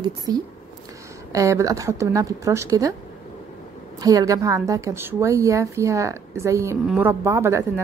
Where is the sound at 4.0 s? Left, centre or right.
Centre.